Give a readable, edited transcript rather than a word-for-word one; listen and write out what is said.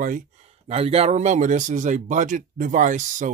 Now you got to remember, this is a budget device, so